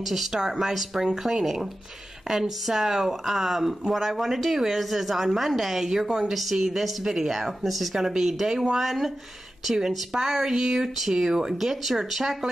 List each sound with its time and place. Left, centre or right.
0.0 s speech: centre
9.7 s speech: centre
11.2 s speech: centre
11.5 s speech: centre